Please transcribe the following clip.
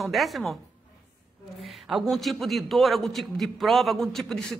Dessa, irmão? Algum tipo de dor, algum tipo de prova, algum tipo de